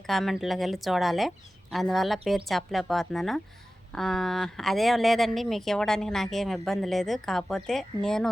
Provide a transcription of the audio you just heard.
కామెంట్లోకి వెళ్ళి చూడాలి, అందువల్ల పేరు చెప్పలేకపోతున్నాను. అదేం లేదండి, మీకు ఇవ్వడానికి నాకేం ఇబ్బంది లేదు. కాకపోతే నేను.